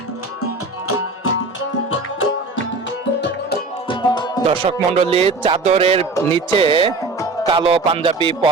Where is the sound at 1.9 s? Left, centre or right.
Left.